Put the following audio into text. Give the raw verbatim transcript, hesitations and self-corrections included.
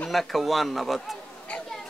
Innaka waa nabad.